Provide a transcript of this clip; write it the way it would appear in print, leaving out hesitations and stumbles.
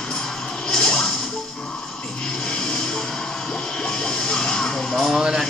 Come on, I